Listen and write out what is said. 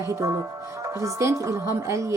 Şəhid olub. Prezident İlham Əliyev.